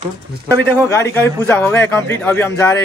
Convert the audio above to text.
अभी देखो गाड़ी का भी पूजा हो गया कंप्लीट, अभी हम जा रहे हैं।